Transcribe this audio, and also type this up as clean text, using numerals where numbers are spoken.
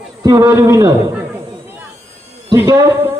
ती होईल विनर. ठीक आहे.